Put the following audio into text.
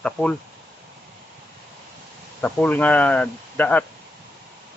Tapol. Tapol nga daat.